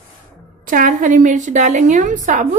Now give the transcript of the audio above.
4 हरी मिर्च डालेंगे हम साबुत।